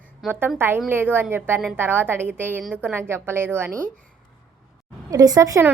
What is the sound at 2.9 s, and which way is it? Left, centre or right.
Speech, right.